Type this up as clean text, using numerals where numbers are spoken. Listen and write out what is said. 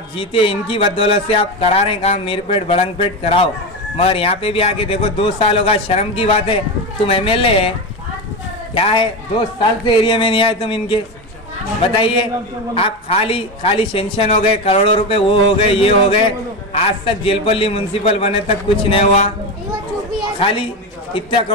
जीते इनकी बदौलत से आप करा रहे हैं काम, मीरपेट बड़ंगपेट कराओ, मगर यहाँ पे भी आके देखो 2 साल होगा, शर्म की बात है। तुम एमएलए है क्या है, 2 साल से एरिया में नहीं आए तुम इनके। बताइए आप खाली खाली सेंशन हो गए, करोड़ों रुपए वो हो गए, ये हो गए, आज तक जेलपल्ली म्यूनसिपल बने तक कुछ नहीं हुआ, खाली इतना।